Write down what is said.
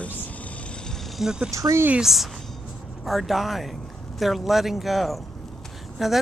And that the trees are dying. They're letting go. Now that